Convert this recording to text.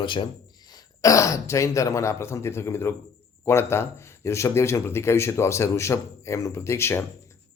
છે. જૈન ધર્મના પ્રથમ તીર્થંકર મિત્રો કોણ હતા? ઋષભદેવ છે. પ્રતીક કયું છે? તો આવશે ઋષભ એમનું પ્રતીક છે.